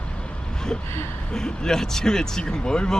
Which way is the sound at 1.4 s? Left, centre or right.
Centre.